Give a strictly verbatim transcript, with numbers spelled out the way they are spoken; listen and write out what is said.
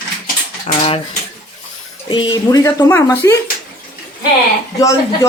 আর এই মুড়িটা তোমার মাসি? হ্যাঁ। জল।